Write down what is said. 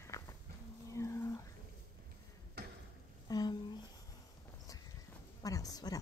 Yeah. What else? What else?